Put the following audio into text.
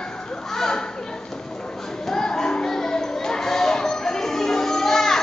Let me see you splash.